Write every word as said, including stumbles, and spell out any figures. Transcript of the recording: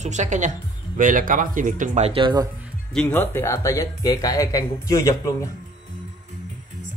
Xuất sắc đó nha. Về là các bác chỉ việc trưng bày chơi thôi. Zin hết từ a tới Z, kể cả e can cũng chưa giật luôn nha.